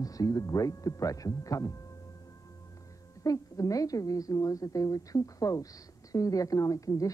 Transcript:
See the Great Depression coming? I think the major reason was that they were too close to the economic conditions.